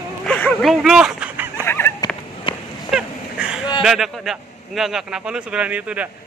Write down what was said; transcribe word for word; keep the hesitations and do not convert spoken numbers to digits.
Goblok. Dah, dah, kok, dah. Enggak, enggak, kenapa lu seberani itu, dah?